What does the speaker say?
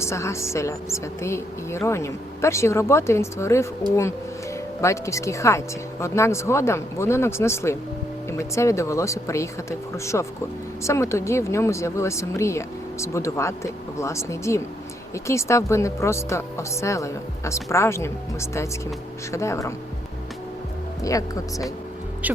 Гасселя, святий Ієронім. Перші роботи він створив у батьківській хаті, однак згодом будинок знесли, і митцеві довелося переїхати в Хрущовку. Саме тоді в ньому з'явилася мрія збудувати власний дім, який став би не просто оселею, а справжнім мистецьким шедевром. Як оцей. Щоб